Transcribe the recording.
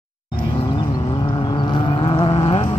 (no speech)